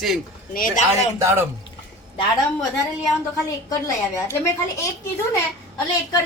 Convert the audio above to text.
સિંગ ને આ એક દાડમ. દાડમ. દાડમ વધારે લઈ આવો તો ખાલી એક જ લઈ આવ્યા. એટલે મેં ખાલી એક કીધું ને, એટલે એક જ.